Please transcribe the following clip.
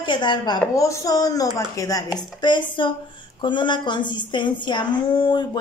A quedar baboso, no va a quedar espeso, con una consistencia muy buena.